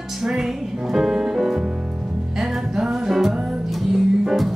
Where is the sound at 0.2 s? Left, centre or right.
Centre.